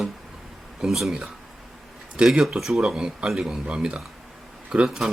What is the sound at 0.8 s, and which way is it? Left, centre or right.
Speech, centre.